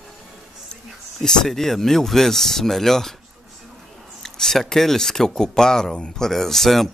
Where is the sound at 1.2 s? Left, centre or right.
Centre.